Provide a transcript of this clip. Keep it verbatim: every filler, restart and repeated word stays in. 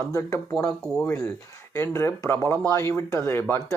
வந்துட்டு போன கோவில் என்று பிரபலமாகிவிட்டது. பக்தர்.